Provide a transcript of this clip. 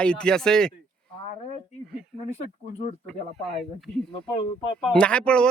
इतिहास आहे. अरे, ती हिथनं मी सटकून सोडतो त्याला पळायचं. नाही पळवत.